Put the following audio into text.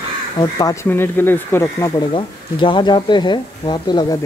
और 5 मिनट के लिए इसको रखना पड़ेगा। जहाँ जहाँ पे है वहाँ पे लगा देना।